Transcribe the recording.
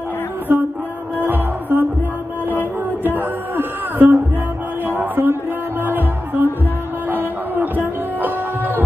สอนรามมาแล้วสอนรามมาแล้วจ้า สอนรามมาแล้วสอนรามมาแล้วสอนรามมาแล้วจ้า